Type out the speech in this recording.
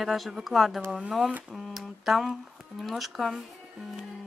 Я даже выкладывала, но там немножко.